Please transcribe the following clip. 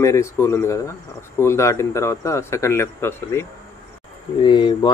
Mary school ఉంది కదా, ఆ స్కూల్ దాటిన తర్వాత సెకండ్ లెఫ్ట్ వస్తుంది. ఇది.